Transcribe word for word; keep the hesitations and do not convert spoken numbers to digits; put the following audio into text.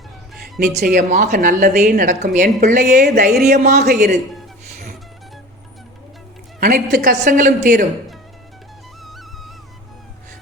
நிச்சயமாக நல்லதே நடக்கும். என் பிள்ளையே, தைரியமாக இரு. அனைத்து கஷ்டங்களும் தீரும்.